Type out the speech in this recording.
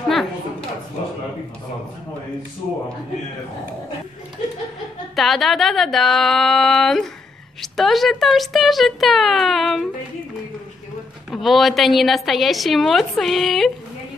На. Та-да-да-да-дан! Что же там, что же там? Вот они, настоящие эмоции.